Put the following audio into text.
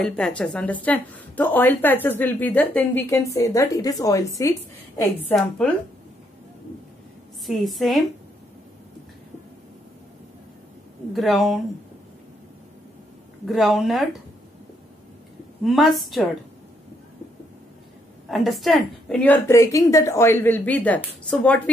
Patches, understand? The oil patches will be there, then we can say that it is oil seeds. Example, sesame, groundnut, mustard. Understand? When you are breaking, that oil will be there. So what we